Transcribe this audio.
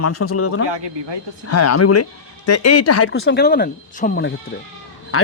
মান সম্মান চলে যেত না? আগে বিবাহিত ছিল? হ্যাঁ, আমি বলি তো এইটা হাইড করছিলাম কেন জানেন? সম্মানের ক্ষেত্রে। আমি।